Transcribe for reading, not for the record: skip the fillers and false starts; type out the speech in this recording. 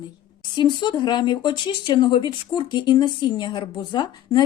700 грамів очищеного від шкурки і насіння гарбуза.